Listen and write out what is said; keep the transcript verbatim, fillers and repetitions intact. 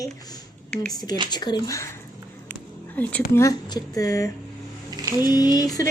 Neyse, geri çıkarayım. Ay, çıkmıyor. Çıktı. Ay, sürekli.